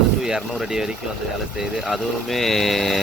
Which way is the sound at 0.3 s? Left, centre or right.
Centre.